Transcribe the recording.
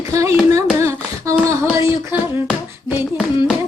Kaynana, Allah var yukarıda, benim de.